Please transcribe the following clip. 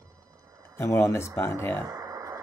And we're on this band here.